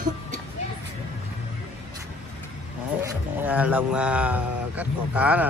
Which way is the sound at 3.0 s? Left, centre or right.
Centre.